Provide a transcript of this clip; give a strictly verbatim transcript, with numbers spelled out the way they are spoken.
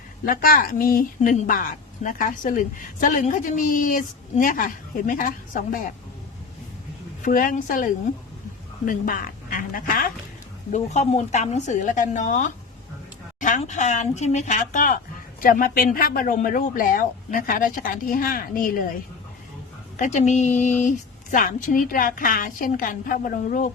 แล้วก็มีหนึ่งบาทนะคะ สลึงสลึงเขาจะมีเนี่ยค่ะ เห็นไหมคะสองแบบ เฟืองสลึง หนึ่งบาทอ่ะนะคะ ดูข้อมูลตามหนังสือแล้วกันเนาะ ช้างพานใช่ไหมคะ ก็จะมาเป็นพระบรมรูปแล้วนะคะรัชกาลที่ห้านี่เลย ก็จะมีสามชนิดราคาเช่นกันพระบรมรูป